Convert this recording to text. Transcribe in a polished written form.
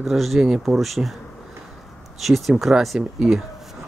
Ограждение, поручни. Чистим, красим и.